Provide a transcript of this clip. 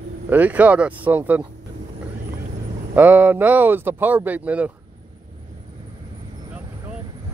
He caught us something. No, it's the power bait minnow.